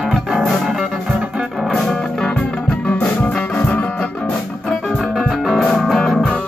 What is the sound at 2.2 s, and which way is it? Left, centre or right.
Music, left.